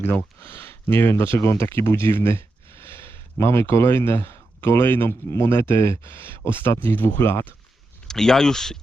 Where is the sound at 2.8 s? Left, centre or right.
Left.